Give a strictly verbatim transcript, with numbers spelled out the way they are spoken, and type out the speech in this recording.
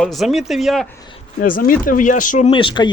Замітив я, замітив я, що мишка є.